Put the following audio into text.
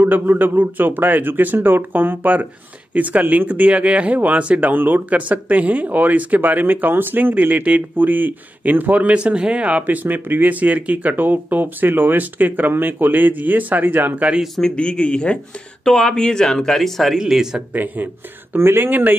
www.chopraeducation.com पर इसका link दिया गया है, वहां से डाउनलोड कर सकते हैं। और इसके बारे में काउंसलिंग रिलेटेड पूरी इंफॉर्मेशन है। आप इसमें प्रीवियस ईयर की cut off, top से लोवेस्ट के क्रम में कॉलेज, ये सारी जानकारी इसमें दी गई है, तो आप ये जानकारी सारी ले सकते हैं। तो मिलेंगे नई।